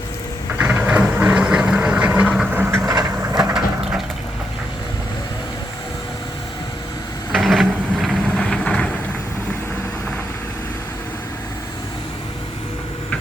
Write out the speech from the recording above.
(no speech)